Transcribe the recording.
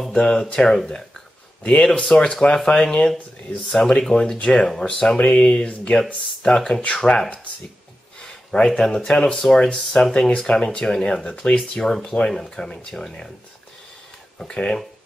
The tarot deck. The Eight of Swords, clarifying it, is somebody going to jail or somebody gets stuck and trapped, right? And the Ten of Swords, something is coming to an end, at least your employment coming to an end, okay?